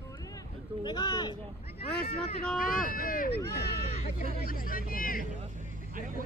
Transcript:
おい、しまってこい。